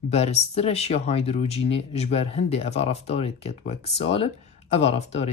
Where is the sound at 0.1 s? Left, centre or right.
Centre.